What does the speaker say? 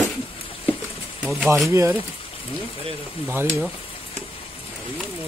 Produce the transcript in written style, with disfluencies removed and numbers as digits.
बहुत भारी भी है यार, भारी हो।